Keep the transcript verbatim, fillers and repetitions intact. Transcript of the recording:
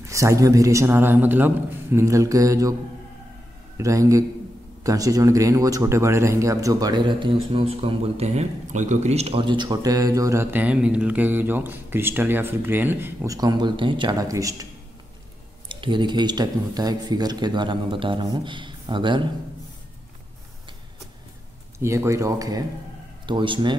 Size में variation आ रहा है, मतलब मिनरल के जो रहेंगे कंस्टिट्यूएंट ग्रेन वो छोटे बड़े रहेंगे। अब जो बड़े रहते हैं उसमें उसको हम बोलते हैं ओइकोक्रिस्ट, और जो छोटे जो रहते हैं मिनरल के जो क्रिस्टल या फिर ग्रेन उसको हम बोलते हैं चाडाक्रिस्ट। तो ये देखिए इस टाइप में होता है, एक फिगर के द्वारा मैं बता रहा हूँ। अगर ये कोई रॉक है तो इसमें।